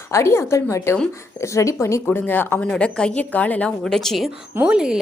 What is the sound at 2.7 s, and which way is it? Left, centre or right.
A woman's voice, centre.